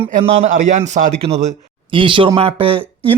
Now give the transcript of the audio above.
എന്നാണ് അറിയാൻ സാധിക്കുന്നത്. ഈശ്വർ മാൽപെ.